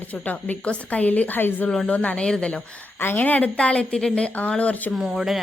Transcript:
കേട്ടോ, because കയ്യിൽ ഹൈസുള്ളതുകൊണ്ട് നനയരുതല്ലോ. അങ്ങനെ അടുത്ത ആൾ എത്തിയിട്ടുണ്ട്. ആൾ കുറച്ച് മോഡേൺ.